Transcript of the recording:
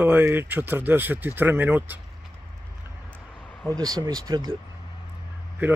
I 43 minuta. Ovde sam ispred.